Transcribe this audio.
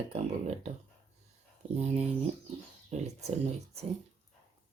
ഉണ്ടാക്കാൻ പോകുക കേട്ടോ. ഞാനതിന് വെളിച്ചെണ്ണ ഒഴിച്ച്.